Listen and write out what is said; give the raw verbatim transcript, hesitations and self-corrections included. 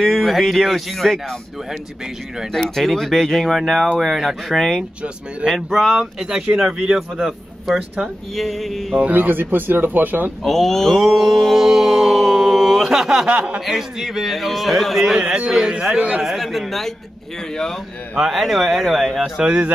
Video six. Right now. We're heading to Beijing right now. Heading to Beijing right now. We're in our train. Just made it. And Bram is actually in our video for the first time. Yay! Oh, you mean because he pussied out of Huashan? Oh! Hey, Steven! Oh. Hey, Steven! Hey, Steven! That's Steven. We're gonna spend the night here, yo. Uh, anyway, anyway, uh, so this is.